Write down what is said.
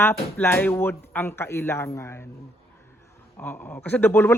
Plywood ang kailangan. Oo. Kasi double wall.